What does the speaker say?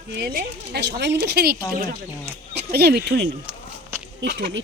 সবাই মিলে খেয়ে নিই একটু করে। ওই যে আমি একটু নিলাম, একটু।